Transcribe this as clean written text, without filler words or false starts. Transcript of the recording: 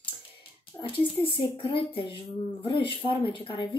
Aceste secrete, vrăji, farmece care vin